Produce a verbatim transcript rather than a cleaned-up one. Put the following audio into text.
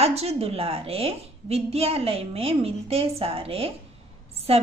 राज दुलारे, विद्यालय में मिलते सारे.